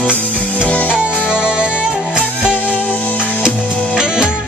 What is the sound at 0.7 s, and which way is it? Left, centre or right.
Music, left.